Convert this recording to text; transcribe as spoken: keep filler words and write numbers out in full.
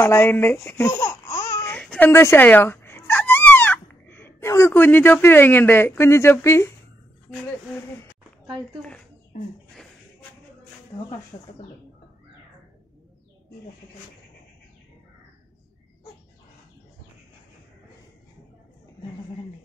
വളയുണ്ട്. സന്തോഷായോ? നമുക്ക് കുഞ്ഞു ചൊപ്പി വേങ്ങണ്ടേ? കുഞ്ഞു ചൊപ്പി. കഴുത്ത് കഷത്തൊക്കെ ഉണ്ട്. ഈ കഷത്തുണ്ട്.